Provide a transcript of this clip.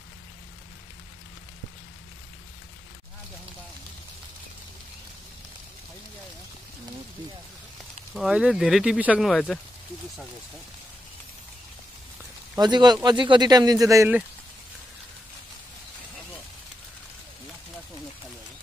अहिले धेरै टिपिसक्नु भएछ। अझै कति टाइम दिन्छ दाइ यसले?